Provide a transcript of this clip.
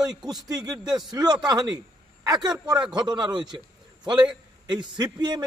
ওই কুস্তিগিরদের শ্লীলতাহানি, একের পর এক ঘটনা রয়েছে। ফলে এই সিপিএম।